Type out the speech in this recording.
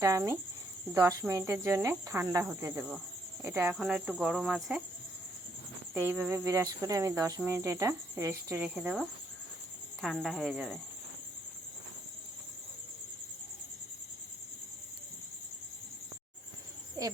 এটা আমি 10 মিনিটের জন্যে ঠান্ডা হতে দেব। এটা এখনও একটু গরম আছে, তো এইভাবে বিরাজ করে আমি 10 মিনিট এটা রেস্টে রেখে দেবো, ঠান্ডা হয়ে যাবে।